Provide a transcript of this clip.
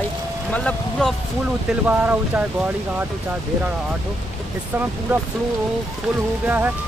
मतलब पूरा फुल हो, तिलवारा हो चाहे गौड़ी घाट हो चाहे भेरा घाट हो, इस समय पूरा फ्लो फुल हो गया है।